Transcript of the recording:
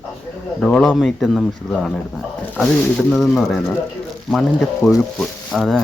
Dolomite എന്ന മിശ്രിതമാണ് ഇടുന്നത്. അത് ഇടുന്നതെന്ന് പറയുന്നത് മണ്ണിൻ്റെ കൊഴുപ്പ്,